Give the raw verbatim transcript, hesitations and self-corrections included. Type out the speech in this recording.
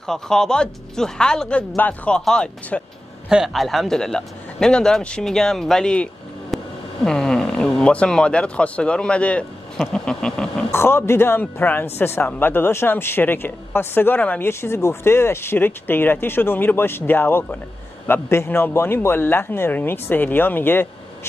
خوابات تو حلق بدخواهات. الحمدلله. نمی‌دونم دارم چی می‌گم ولی واسه مادرت خواستگار اومده. خواب دیدم پرنسسم و داداشم شرکه. خواستگارم هم یه چیزی گفته و شرک غیرتی شد و می‌ره باش دعوا کنه و بهنابانی با لحن ریمیکس هلیا می‌گه.